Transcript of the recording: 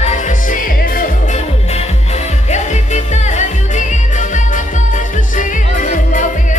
Mexendo. Eu grito e tenho dito, ela faz mexendo. Ao